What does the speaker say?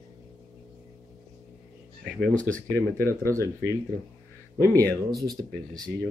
Ahí vemos que se quiere meter atrás del filtro. Muy miedoso este pececillo.